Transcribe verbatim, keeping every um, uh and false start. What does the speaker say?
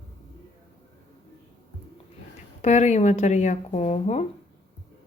Периметр якого